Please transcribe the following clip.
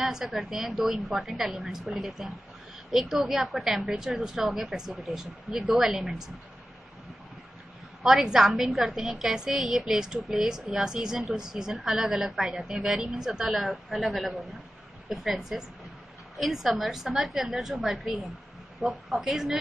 ऐसा करते हैं, दो इंपॉर्टेंट एलिमेंट्स को ले लेते हैं। एक तो हो गया आपका टेम्परेचर, दूसरा हो गया प्रेसिपिटेशन। ये दो एलिमेंट्स हैं और एग्जामिन करते हैं कैसे ये place to place या season two season अलग अलग पाए जाते हैं। वेरी मीन्स होता है अलग अलग होना, differences. In summer, summer के अंदर जो मरकरी है वो ओकेजनली।